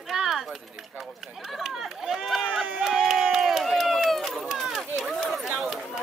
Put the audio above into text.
Ja. Weiß ich nicht. Caro.